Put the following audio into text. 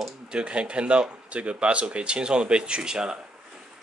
就可以看到这个把手可以轻松的被取下来。